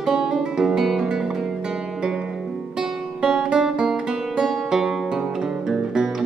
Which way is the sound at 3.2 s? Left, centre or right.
Centre.